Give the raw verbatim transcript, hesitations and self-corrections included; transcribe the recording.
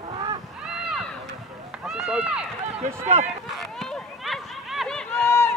That's it, Soap. Good stuff.